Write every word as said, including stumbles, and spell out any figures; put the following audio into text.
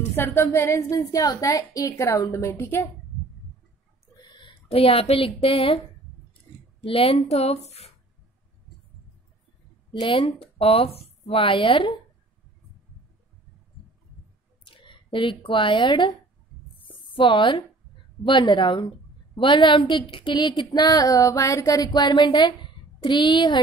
Circumference means क्या होता है, एक राउंड में, ठीक है। तो यहाँ पे लिखते हैं length of length of wire required for one round. One round के, के लिए कितना वायर का रिक्वायरमेंट है, थ्री।